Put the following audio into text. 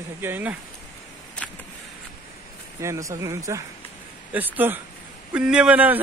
कि होइन, यहाँ हेर्न सक्नुहुन्छ यस्तो पुण्य बनाउँछ।